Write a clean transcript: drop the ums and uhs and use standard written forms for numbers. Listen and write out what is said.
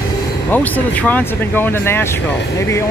Most of the Trons have been going to Nashville. Maybe